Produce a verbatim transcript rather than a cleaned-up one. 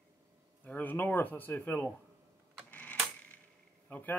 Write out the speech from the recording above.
There's north. Let's see if it'll... Okay.